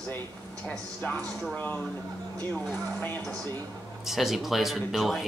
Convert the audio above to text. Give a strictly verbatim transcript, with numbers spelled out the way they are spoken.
A testosterone-fueled fantasy. Says he plays with Bill.